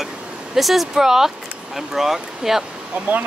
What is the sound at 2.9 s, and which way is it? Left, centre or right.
Speech, right.